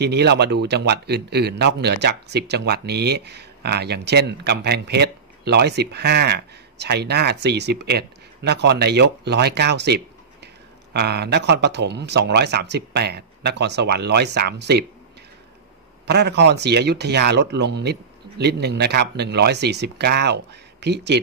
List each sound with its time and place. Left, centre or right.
0.0 s speech: right
16.1 s speech: right